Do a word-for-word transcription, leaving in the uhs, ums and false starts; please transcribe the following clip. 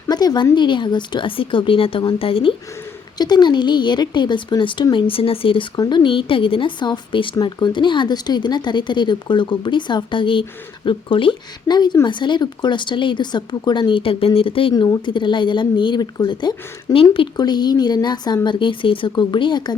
ಮತ್ತು ಒಂದು ಇಡಿ ಆಗೋಷ್ಟು ಹಸಿ ಕೊಬ್ಬರಿನ ತೊಗೊತಾ ಇದ್ದೀನಿ. ಜೊತೆಗೆ ನಾನಿಲ್ಲಿ ಎರಡು ಟೇಬಲ್ ಸ್ಪೂನಷ್ಟು ಮೆಣಸನ್ನು ಸೇರಿಸ್ಕೊಂಡು ನೀಟಾಗಿ ಇದನ್ನು ಸಾಫ್ಟ್ ಪೇಸ್ಟ್ ಮಾಡ್ಕೊತೀನಿ. ಆದಷ್ಟು ಇದನ್ನು ತರಿ ತರಿ ರುಬ್ಕೊಳ್ಳೋಕೆ ಹೋಗ್ಬಿಡಿ, ಸಾಫ್ಟಾಗಿ ರುಬ್ಕೊಳ್ಳಿ. ನಾವು ಇದು ಮಸಾಲೆ ರುಬ್ಕೊಳ್ಳೋಷ್ಟರಲ್ಲೇ ಇದು ಸೊಪ್ಪು ಕೂಡ ನೀಟಾಗಿ ಬೆಂದಿರುತ್ತೆ. ಈಗ ನೋಡ್ತಿದ್ದೀರಲ್ಲ, ಇದೆಲ್ಲ ನೀರು ಬಿಟ್ಕೊಳ್ಳುತ್ತೆ. ನೆನ್ಪಿಟ್ಕೊಳ್ಳಿ, ಈ ನೀರನ್ನು ಸಾಂಬಾರಿಗೆ ಸೇರ್ಸೋಕೆ ಹೋಗ್ಬಿಡಿ, ಯಾಕಂದರೆ.